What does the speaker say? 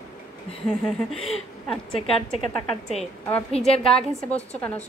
আর চেকে তাকাচ্ছে। আবার ফ্রিজের গা ঘেঁষে বসছো কেন?